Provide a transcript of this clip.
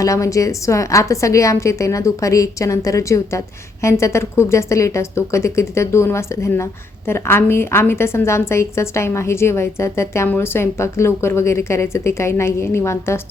मला म्हणजे आता सगळे आमच्या इथे ना दुपारी 1च्या नंतरच जेवतात. ह्यांचा तर खूप जास्त लेट असतो, कधी कधी तर 2 वाजता त्यांना. तर आम्ही तर समजा आमचा 1चाच टाईम आहे जेवायचा, तर त्यामुळे स्वयंपाक लवकर वगैरे करायचं ते काही नाही आहे, निवांत असतो.